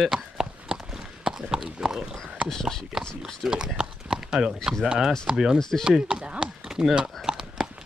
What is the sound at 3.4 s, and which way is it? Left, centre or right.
Speech, centre.